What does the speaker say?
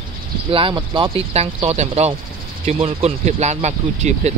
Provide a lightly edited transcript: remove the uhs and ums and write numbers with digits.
ឡើងមកដល់ទីតាំងផ្ទាល់តែម្ដងជាមួយនឹងគុណភាពឡានបាទគឺជាភេទ។